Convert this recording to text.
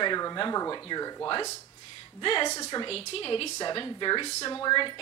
Try to remember what year it was. This is from 1887, very similar in